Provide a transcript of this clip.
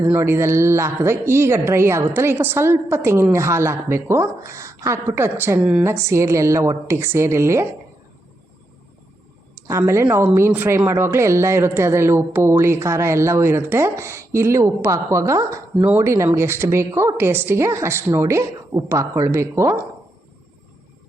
ಇದು ನೋಡಿ, ಇದೆಲ್ಲ ಹಾಕಿದಾಗ ಈಗ ಡ್ರೈ ಆಗುತ್ತಲ್ಲ, ಈಗ ಸ್ವಲ್ಪ ತೆಂಗಿನ ಹಾಲು ಹಾಕಬೇಕು. ಹಾಕ್ಬಿಟ್ಟು ಅದು ಚೆನ್ನಾಗಿ ಸೇರಲಿ, ಎಲ್ಲ ಒಟ್ಟಿಗೆ ಸೇರಲಿ. ಆಮೇಲೆ ನಾವು ಮೀನು ಫ್ರೈ ಮಾಡುವಾಗಲೇ ಎಲ್ಲ ಇರುತ್ತೆ ಅದರಲ್ಲಿ, ಉಪ್ಪು, ಹುಳಿ, ಖಾರ ಎಲ್ಲವೂ ಇರುತ್ತೆ. ಇಲ್ಲಿ ಉಪ್ಪು ಹಾಕುವಾಗ ನೋಡಿ, ನಮಗೆ ಎಷ್ಟು ಬೇಕೋ ಟೇಸ್ಟಿಗೆ ಅಷ್ಟು ನೋಡಿ ಉಪ್ಪು ಹಾಕ್ಕೊಳ್ಬೇಕು.